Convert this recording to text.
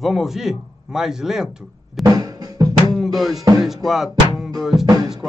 Vamos ouvir? Mais lento? 1, 2, 3, 4, 1, 2, 3, 4.